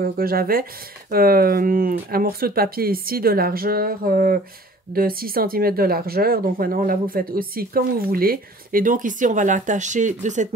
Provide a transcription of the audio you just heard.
que j'avais un morceau de papier ici de largeur de 6 cm de largeur. Donc maintenant là vous faites aussi comme vous voulez. Et donc ici on va l'attacher de cette